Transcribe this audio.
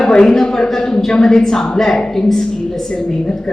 बळी न पडता तुमच्यामध्ये चांगलं ॲक्टिंग स्किल असेल, मेहनत.